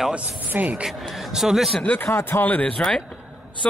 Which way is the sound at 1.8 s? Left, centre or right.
Left.